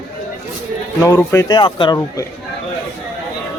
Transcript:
9 रुपये ते 11 रुपये.